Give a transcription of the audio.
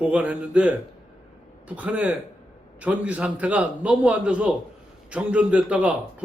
보관했는데 북한의 전기 상태가 너무 안 좋아서 정전됐다가.